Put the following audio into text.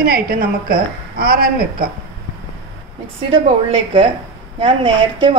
ഇതിനായിട്ട് നമുക്ക് ആറാൻ വെക്കാം. മിക്സിയുടെ ബൗളിലേക്ക് ഞാൻ നേരത്തെ